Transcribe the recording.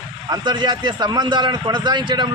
అంతర్జాతీయ సంబంధాలను కొనసాగించడం.